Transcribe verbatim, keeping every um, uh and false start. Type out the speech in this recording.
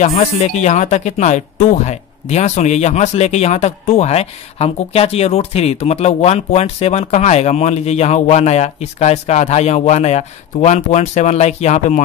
यहाँ से लेके यहाँ तक कितना है, टू है। ध्यान सुनिए, यहाँ से लेके यहाँ तक टू है, हमको क्या चाहिए रूट थ्री, तो मतलब one point seven कहाँ आएगा, मान लीजिए यहाँ वन आया, इसका इसका आधा यहाँ वन आया, तो one point seven like यहाँ पे।